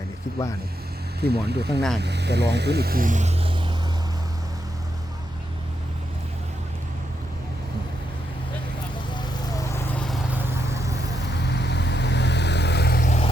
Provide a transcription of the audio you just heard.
เนี่ยคิดว่าเนี่ยที่หมอนอยู่ข้างหน้าเนี่ยจะรองพื้นอีกทีนึง